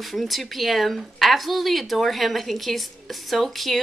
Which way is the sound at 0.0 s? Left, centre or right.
Centre.